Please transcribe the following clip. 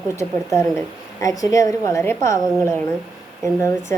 കുറ്റപ്പെടുത്താറുണ്ട്. Actually അവർ വളരെ പാവങ്ങളാണ്. എന്താണെന്ന് വെച്ചാൽ.